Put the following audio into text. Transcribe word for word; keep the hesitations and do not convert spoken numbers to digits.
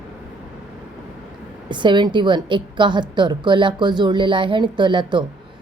Seventy one, एकाहत्तर. कला क जोडलेला आहे आणि तला त.